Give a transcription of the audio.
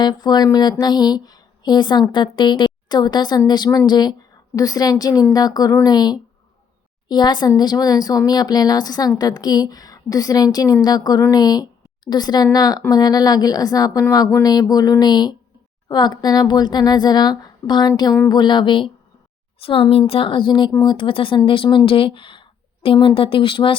फळ मिळत नाही हे सांगतात ते. चौथा संदेश म्हणजे दुसऱ्यांची निंदा करू नये. या संदेशामधून स्वामी आपल्याला असं सांगतात की दुसऱ्यांची निंदा करू नये, दुसऱ्यांना मनाला लागेल असं आपण वागू नये, बोलू नये. वागताना बोलताना जरा भान ठेवून बोलावे. स्वामींचा अजून एक महत्त्वाचा संदेश म्हणजे ते म्हणतात विश्वास.